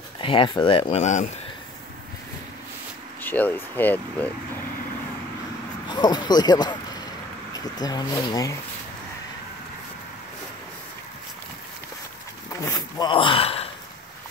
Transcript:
Half of that went on Shelly's head, but hopefully it'll get down in there.